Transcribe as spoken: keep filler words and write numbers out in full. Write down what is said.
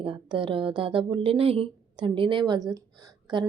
तर दादा बोलले नाही, थंडी नाही वाजत, कारण.